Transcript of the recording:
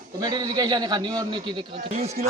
কমিটির জিজ্ঞাসা খানি ওর নাকি? স্কুলে।